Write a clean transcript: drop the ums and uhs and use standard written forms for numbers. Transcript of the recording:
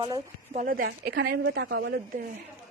বলো বলো দেখ, এখানে এভাবে তাকাও, বলো।